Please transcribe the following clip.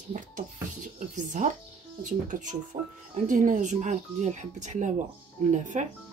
مرطب في الزهر، هانتوما كتشوفوا. عندي هنا جوج معالق ديال حبه حلاوة النافع.